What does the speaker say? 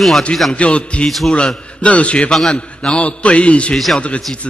华局长就提出了乐学方案，然后对应学校这个机制。